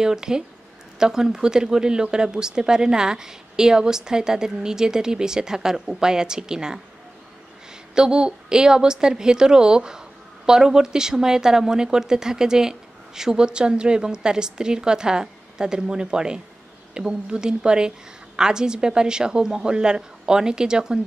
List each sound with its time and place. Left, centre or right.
0.0 s a woman's voice: centre
7.9 s a woman's voice: centre